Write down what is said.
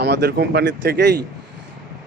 আমাদের কোম্পানির থেকেই।